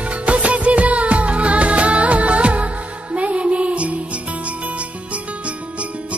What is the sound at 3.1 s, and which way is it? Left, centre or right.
Music, right.